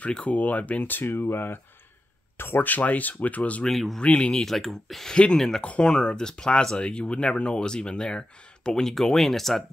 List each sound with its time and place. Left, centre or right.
0.2 s speech: left
1.0 s speech: left
4.0 s speech: centre
5.1 s speech: centre